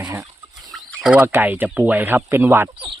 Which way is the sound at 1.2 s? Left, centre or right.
Right.